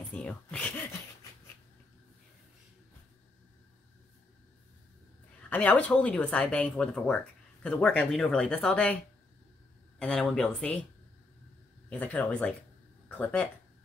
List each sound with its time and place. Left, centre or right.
0.1 s speech: centre
5.5 s speech: centre
11.9 s speech: centre